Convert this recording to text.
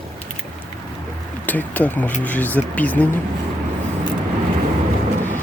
Та й так, може, вже з запізненням.